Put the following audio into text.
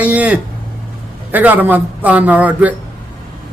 ရင်အကဓမ္မသာနာတော်အတွက်။